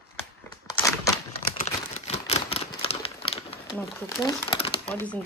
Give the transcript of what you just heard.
Mal gucken. Oh, die sind